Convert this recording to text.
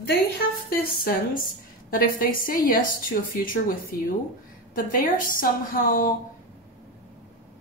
They have this sense that if they say yes to a future with you, that they are somehow